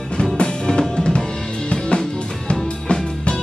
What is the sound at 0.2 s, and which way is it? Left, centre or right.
Music, left.